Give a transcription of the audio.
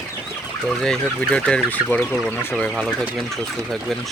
তো যাই হোক, ভিডিওটা আর বেশি বড় করবো না। সবাই ভালো থাকবেন, সুস্থ থাকবেন।